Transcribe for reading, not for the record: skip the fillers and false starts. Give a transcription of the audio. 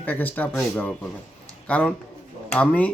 প্যাকেজটা আপনারা ব্যবহার করবেন। কারণ আমি